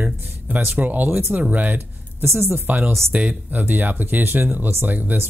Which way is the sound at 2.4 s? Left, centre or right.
Right.